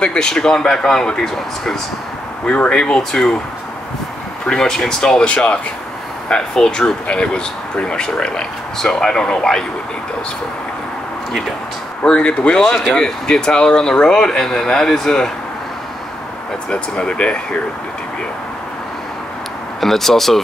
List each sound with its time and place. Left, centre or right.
0.0 s speech: centre
2.4 s speech: left
2.7 s speech: centre
4.5 s speech: centre
12.0 s speech: centre
16.7 s speech: centre
19.8 s speech: centre